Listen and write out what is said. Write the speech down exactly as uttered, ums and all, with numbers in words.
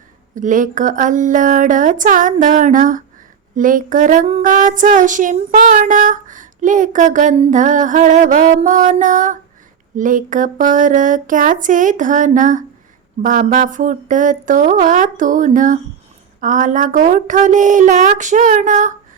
लेक अल्लड चांदण, लेक रंगाचं शिंपण, लेक गंध हळव मन, लेक परक्याचे धन, बाबा फुटतो आतून. आला गोठलेला क्षण.